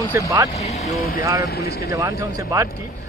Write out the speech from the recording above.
उनसे बात की, जो बिहार पुलिस के जवान थे उनसे बात की।